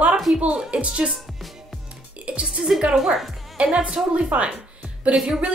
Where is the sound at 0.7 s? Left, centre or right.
Right.